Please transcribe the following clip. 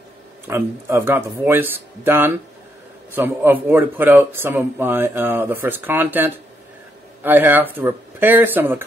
I've got the voice done, so I've already put out some of my the first content. I have to repair some of the